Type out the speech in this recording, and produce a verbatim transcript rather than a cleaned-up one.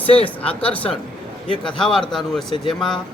વિશેષ આકર્ષણ એ કથા વાર્તાનું હશે, જેમાં.